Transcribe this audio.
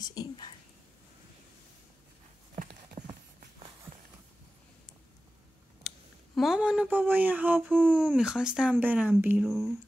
این. مامان و بابای هاپو می‌خواستن برن بیرون.